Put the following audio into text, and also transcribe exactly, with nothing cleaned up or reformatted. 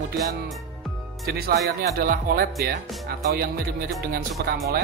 Kemudian jenis layarnya adalah O L E D ya, atau yang mirip-mirip dengan Super AMOLED.